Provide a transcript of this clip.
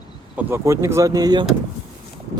Подлокотник задній є.